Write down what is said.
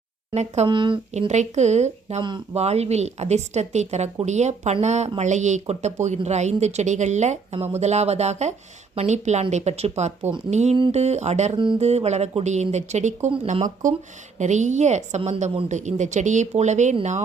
வணக்கம். இன்றைக்கு நம் வாழ்வில் அதிர்ஷ்டத்தை தரக்கூடிய பண மழையை கொட்டப்போகின்ற 5 செடிகளில் நம்ம முதலாவதாக மணி பிளான்டை பற்றி பார்ப்போம். நீண்டு அடர்ந்து வளரக்கூடிய இந்த செடிக்கும் நமக்கும் நிறைய சம்பந்தம் உண்டு. இந்த செடியைப் போலவே.